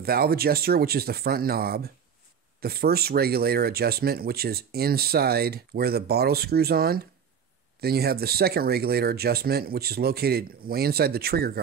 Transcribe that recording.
Valve adjuster, which is the front knob. The first regulator adjustment, which is inside where the bottle screws on. Then you have the second regulator adjustment, which is located way inside the trigger guard.